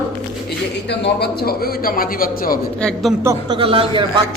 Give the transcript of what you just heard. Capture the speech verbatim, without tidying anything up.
এই যে এইটা নর বাচ্চা হবে, ওইটা মাদি বাচ্চা হবে। একদম টকটকা লাল গিয়ার।